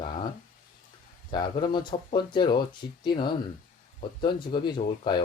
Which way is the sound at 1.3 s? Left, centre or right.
Centre.